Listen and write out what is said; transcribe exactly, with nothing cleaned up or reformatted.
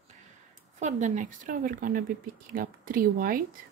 For the next row, we're gonna be picking up three white.